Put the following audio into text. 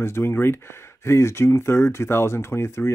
Is doing great. Today is June 3rd, 2023.